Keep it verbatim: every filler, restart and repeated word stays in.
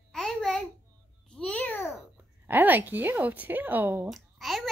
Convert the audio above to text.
I like you. I like you too. I